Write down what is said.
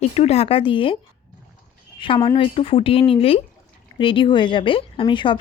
একটু ঢাকা দিয়ে সামান্য একটু ফুটিয়ে নিলেই রেডি হয়ে যাবে। আমি সব।